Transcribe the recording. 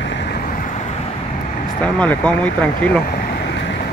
Está el malecón muy tranquilo.